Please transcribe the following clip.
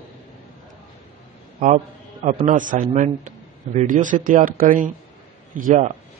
आप अपना assignment video से तैयार करें या।